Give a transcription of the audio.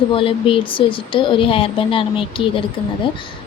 ഇതുപോലെ ബീഡ്സ് വെച്ചിട്ട് ഒരു ഹെയർ ബാൻഡാണ് മേക്ക് ചെയ്തെടുക്കുന്നത്.